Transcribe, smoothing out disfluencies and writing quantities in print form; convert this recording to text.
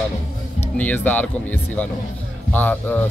Ivanom. Nije s Darkom, nije s Ivanom. A